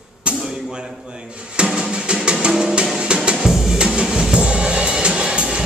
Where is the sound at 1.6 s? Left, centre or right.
Centre.